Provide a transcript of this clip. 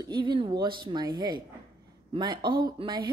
Even wash my hair. My hair.